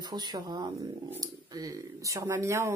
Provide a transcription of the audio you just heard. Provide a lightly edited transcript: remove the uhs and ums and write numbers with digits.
Sur Mamiya.